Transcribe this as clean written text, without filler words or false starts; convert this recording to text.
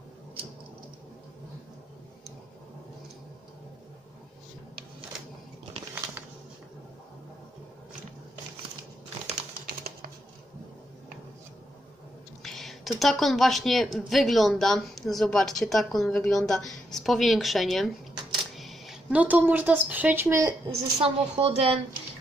To tak on właśnie wygląda. Zobaczcie, tak on wygląda z powiększeniem. No to może teraz przejdźmy ze samochodem.